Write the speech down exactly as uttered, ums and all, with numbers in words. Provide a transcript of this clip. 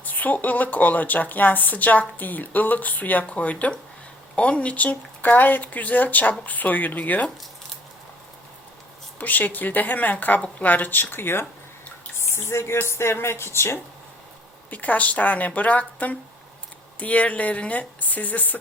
Su ılık olacak. Yani sıcak değil, ılık suya koydum. Onun için gayet güzel çabuk soyuluyor. Bu şekilde hemen kabukları çıkıyor. Size göstermek için birkaç tane bıraktım. Diğerlerini sizi sık